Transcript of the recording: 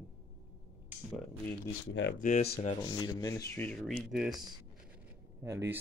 But at least we have this, and I don't need a ministry to read this. At least.